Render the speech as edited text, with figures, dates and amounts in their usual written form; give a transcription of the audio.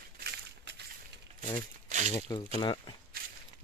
ᱱᱤᱭᱟᱹ ᱠᱚ ᱠᱟᱱᱟ᱾